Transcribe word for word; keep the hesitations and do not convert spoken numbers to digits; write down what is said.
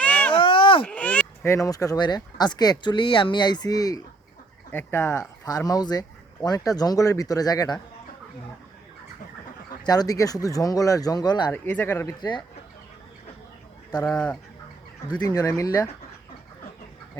হে নমস্কার সবাই রে। আজকে অ্যাকচুয়ালি আমি আইছি একটা ফার্ম হাউসে, অনেকটা জঙ্গলের ভিতরে জায়গাটা, চারিদিকে শুধু জঙ্গল আর জঙ্গল। আর এই জায়গাটার ভিতরে তারা দুই তিনজনে মিললে।